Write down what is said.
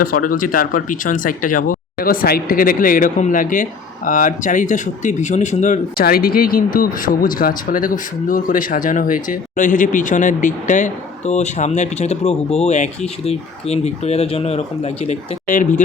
Photo তুলছি, তারপর পিছন সাইডটা যাবো। দেখো সাইড থেকে দেখলে এরকম লাগে। আর চারিদিকটা সত্যি ভীষণই সুন্দর, চারিদিকেই কিন্তু সবুজ গাছপালাতে খুব সুন্দর করে সাজানো হয়েছে। এসেছে পিছনের দিকটায়, তো সামনের পিছনে তো পুরো হুবহু একই, শুধু কুইন ভিক্টোরিয়ার জন্য এরকম লাগছে দেখতে। এর ভিতরে।